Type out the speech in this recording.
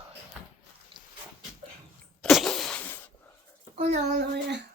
O ne, o ne, o ne.